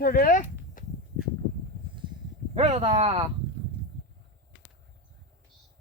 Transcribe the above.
রে এ দাদা।